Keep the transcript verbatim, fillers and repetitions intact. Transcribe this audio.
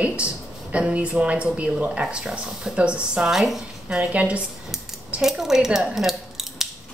And these lines will be a little extra, so I'll put those aside. And again, just take away the kind of